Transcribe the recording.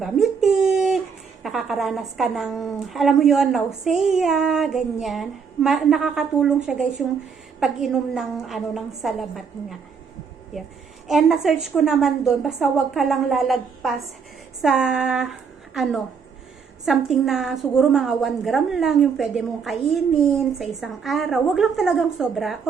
Vomiting, nakakaranas ka ng, alam mo yon, nausea, ganyan. Nakakatulong siya, guys, yung pag-inom ng, ano, ng salabat nga. Yeah. And na-search ko naman doon, basta wag ka lang lalagpas sa, ano, something na siguro mga 1 gram lang yung pwede mong kainin sa isang araw. Wag lang talagang sobra.